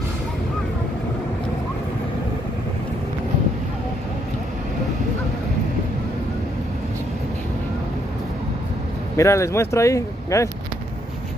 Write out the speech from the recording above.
Mira, les muestro ahí, guys.